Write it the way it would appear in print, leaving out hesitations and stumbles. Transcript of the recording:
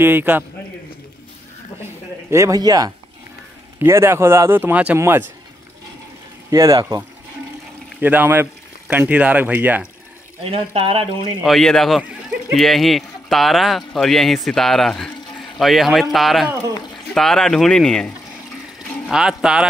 का। ए भैया, ये देखो दादू तुम्हारा चम्मच, ये देखो, ये देखो हमारे कंठी धारक भैया। इन्हें तारा ढूंढी नहीं। और ये देखो, यही तारा और यही सितारा, और ये हमारी तारा, तारा ढूंढी नहीं है आज तारा।